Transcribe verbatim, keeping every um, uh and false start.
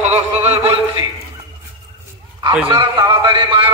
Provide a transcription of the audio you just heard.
সদস্যদের বলছি, আপনারা তাড়াতাড়ি মায়ের।